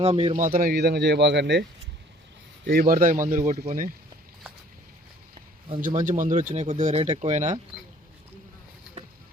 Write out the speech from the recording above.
మీరు మాత్రం ఈ విధంగా చేయబాకండి. ఏ పడితే అవి మందులు కొట్టుకొని. మంచి మంచి మందులు వచ్చినాయి, కొద్దిగా రేట్ ఎక్కువైనా.